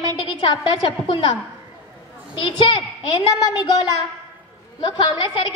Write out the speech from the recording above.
Elementary chapter చెప్పుకుందాం. Teacher. ఏందమ్మా మీ గోలా? మాకు ఫార్ములా సరిగ్గా.